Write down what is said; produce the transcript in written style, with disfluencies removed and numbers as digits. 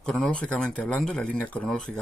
Cronológicamente hablando, en la línea cronológica.